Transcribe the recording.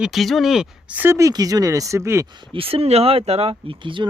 이 기준이 습이 기준이에요. 습이 이 습여하에 따라 이 기준을.